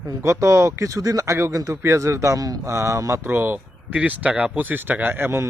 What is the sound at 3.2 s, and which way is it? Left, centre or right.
Speech, right.